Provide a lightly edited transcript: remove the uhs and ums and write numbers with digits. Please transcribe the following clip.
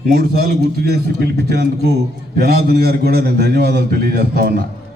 3 సార్లు గుర్తు చేసి పిలిపించినందుకు జనార్దన్ గారికి కూడా నేను ధన్యవాదాలు తెలియజేస్తా ఉన్నా.